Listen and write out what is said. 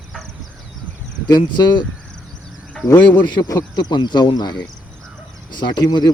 त्यांचं वय वर्ष फक्त 55 आहे. 60मध्ये.